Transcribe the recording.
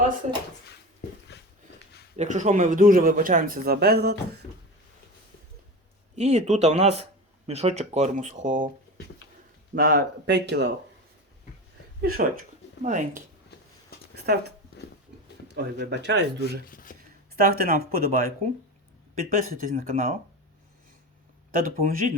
Якщо що, ми дуже вибачаємося за безлад. І тут у нас мішочок корму сухого на 5 кг. Мішочок маленький. Ставте. Ой, вибачаюсь дуже. Ставте нам вподобайку, підписуйтесь на канал та допоможіть.